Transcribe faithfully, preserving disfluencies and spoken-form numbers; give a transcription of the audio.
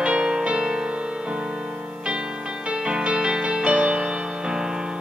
(no speech)